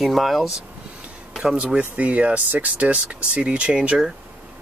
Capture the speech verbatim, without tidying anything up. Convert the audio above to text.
Miles. Comes with the uh, six disc C D changer.